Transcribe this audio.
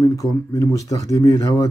منكم من مستخدمي الهواتف.